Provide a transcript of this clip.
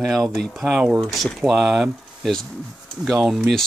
How the power supply has gone missing.